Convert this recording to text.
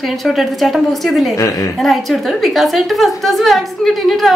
Screenshot എടുത്ത് ചേട്ടൻ post ചെയ്തില്ലേ, ഞാൻ അയച്ചു കൊടുത്തു. Because ആയിട്ട് first dose vaccine കിട്ടി, ഇനി.